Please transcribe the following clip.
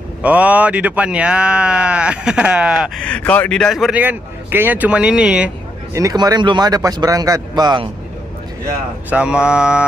Oh, di depannya. Kalau di dashboard ini kan kayaknya cuman ini. Ini kemarin belum ada pas berangkat, Bang. Ya. Sama.